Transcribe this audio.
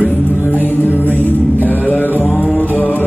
Ring, ring, ring à la grande.